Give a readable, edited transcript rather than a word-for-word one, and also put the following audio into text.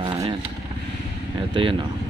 Ayan. Ito yun, oh.